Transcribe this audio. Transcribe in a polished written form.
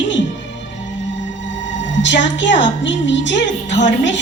যাকে আপনি নিজের ধর্মের।